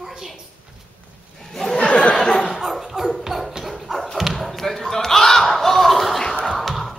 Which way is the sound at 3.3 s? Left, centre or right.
Centre.